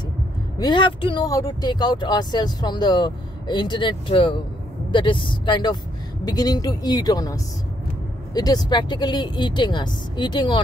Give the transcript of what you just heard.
We have to know how to take out ourselves from the internet that is kind of beginning to eat on us. It is practically eating us, eating on.